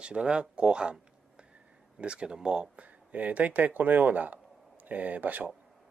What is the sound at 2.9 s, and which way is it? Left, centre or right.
Speech, right.